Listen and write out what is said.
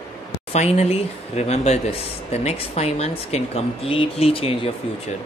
Finally, remember this. The next 5 months can completely change your future.